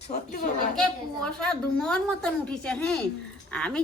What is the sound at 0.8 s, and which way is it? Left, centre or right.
A woman's voice, centre.